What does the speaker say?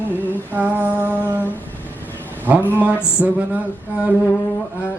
Dhammassavanakālo.